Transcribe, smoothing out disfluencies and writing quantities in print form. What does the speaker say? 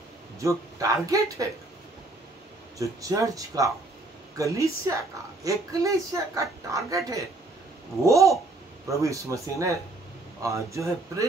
जो टारगेट है, जो चर्च का, कलीसिया का, एक्लेसिया का टारगेट है, वो प्रभु यीशु मसीह ने जो है।